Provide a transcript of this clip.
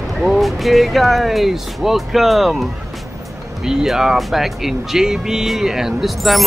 Okay guys, welcome. We are back in JB, and this time